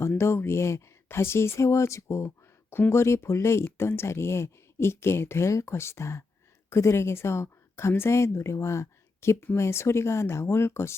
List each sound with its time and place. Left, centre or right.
0.2 s a woman's voice: left